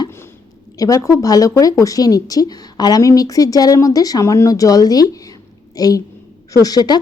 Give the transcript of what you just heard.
এবার খুব ভালো করে কষিয়ে নিচ্ছি। আর আমি মিক্সির জারের মধ্যে সামান্য জল দিয়েই এই সর্ষেটা।